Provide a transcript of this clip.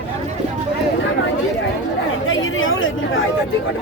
இரு, எவ்வளவு?